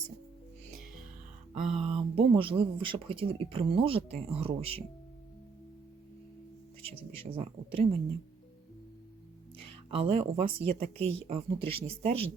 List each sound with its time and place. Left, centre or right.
1.7 s speech: right
7.2 s speech: right
9.6 s speech: right